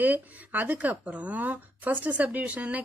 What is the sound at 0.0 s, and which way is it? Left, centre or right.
Speech, right.